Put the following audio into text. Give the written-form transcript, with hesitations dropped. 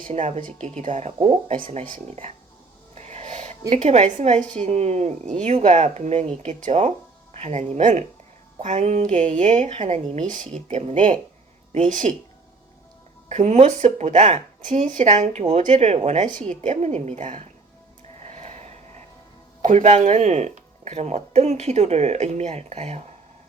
아버지께 기도하라고 말씀하십니다. 이렇게 말씀하신 이유가 분명히 있겠죠. 하나님은 관계의 하나님이시기 때문에 외식, 겉모습보다 진실한 교제를 원하시기 때문입니다. 골방은 그럼 어떤 기도를 의미할까요?